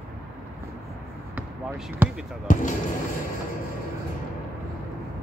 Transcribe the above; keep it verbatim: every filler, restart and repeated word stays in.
Waar is je Grievita dan?